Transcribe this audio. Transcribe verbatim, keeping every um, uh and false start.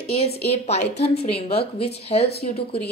Is a Python framework which helps you to create